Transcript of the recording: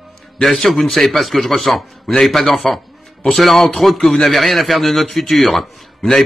Bien sûr que vous ne savez pas ce que je ressens. Vous n'avez pas d'enfant. Pour cela, entre autres, que vous n'avez rien à faire de notre futur. Vous n'avez